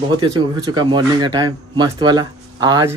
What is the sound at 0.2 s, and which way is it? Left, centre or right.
Speech, centre.